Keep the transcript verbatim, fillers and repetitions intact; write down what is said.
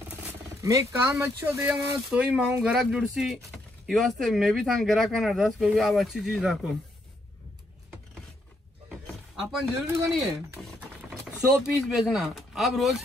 मैं काम अच्छो दे तो ही माऊ ग्राहक जुड़सी। ये वास्ते मैं भी था ग्राहक अरदास करूँ आप अच्छी चीज रखो। अपन जरूरी तो नहीं है सौ पीस बेचना, आप रोज।